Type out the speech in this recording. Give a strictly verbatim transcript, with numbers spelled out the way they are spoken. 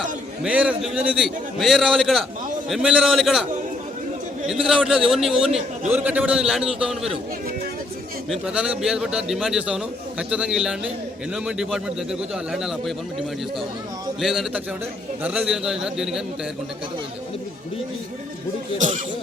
Mayor division ఇది. Mayor రావాలి ఇక్కడ, ఎమ్మెల్యే రావాలి ఇక్కడ. ఎందుకు రావట్లేదు? ఎవరిని ఎవరిని ఎవరు కట్టబెట్టాలి? ల్యాండ్ చూస్తా ఉన్నారు మీరు. మేము ప్రధానంగా BRS party demand చేస్తా ఉన్నాం. ఖచ్చితంగా ఈ ల్యాండ్ని ఎన్విరాన్మెంట్ డిపార్ట్మెంట్ దగ్గరకు వచ్చి ఆ ల్యాండ్ అలా అప్పచెప్పని డిమాండ్ చేస్తా ఉన్నాం. లేదంటే తక్షణం అంటే ధర్నాకు దేనికైనా దేనికైనా మేము తయారుకుంటే అయితే పోయింది. గుడికి గుడి కేటాయిస్తే.